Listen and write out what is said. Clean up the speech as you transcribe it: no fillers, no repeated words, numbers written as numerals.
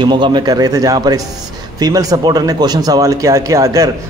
शिमोगा में कर रहे थे, जहां पर एक फीमेल सपोर्टर ने क्वेश्चन सवाल किया कि अगर